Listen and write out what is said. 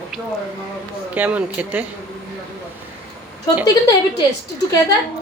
কেমন খেতে? সত্যি কিন্তু হেভি টেস্ট, একটু খেয়ে দেখ।